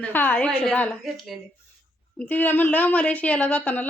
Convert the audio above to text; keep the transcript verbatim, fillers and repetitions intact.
हा, एकशे दहाला. घेतलेले. तिला म्हणलं मलेशियाला जाताना.